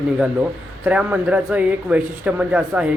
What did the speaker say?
निघालो. तर या मंदिराचं एक वैशिष्ट्य म्हणजे असं आहे.